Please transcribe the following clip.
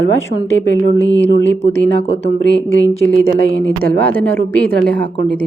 ಅಲ್ವಾ, ಶುಂಠಿ, ಬೆಳ್ಳುಳ್ಳಿ, ಈರುಳ್ಳಿ, ಪುದೀನ, ಕೊತ್ತಂಬರಿ, ಗ್ರೀನ್ ಚಿಲ್ಲಿ ಇದೆಲ್ಲ ಏನಿತ್ತಲ್ವ ಅದನ್ನು ರುಬ್ಬಿ ಇದರಲ್ಲಿ ಹಾಕ್ಕೊಂಡಿದ್ದೀನಿ.